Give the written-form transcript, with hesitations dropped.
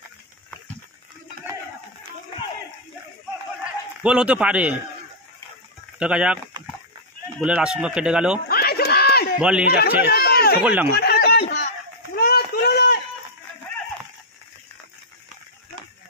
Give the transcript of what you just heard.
গোল হতে পারে, দেখা যাক। গোলের আশঙ্কা কেটে গেল, বল নিয়ে যাচ্ছে হোগলডাঙ্গা।